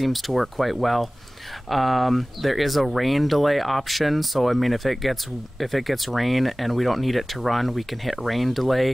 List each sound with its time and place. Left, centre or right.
0.0 s speech: centre